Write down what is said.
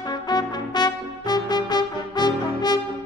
(no speech)